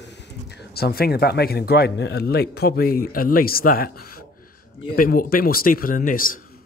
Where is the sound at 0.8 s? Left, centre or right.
Left.